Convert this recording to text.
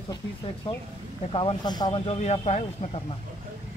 130, 151, 57 जो भी आपका है उसमें करना है।